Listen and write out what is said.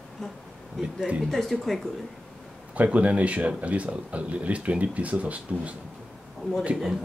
Huh? The appetite is still quite good, eh? Quite good, then they should have at least 20 pieces of stools. More than that.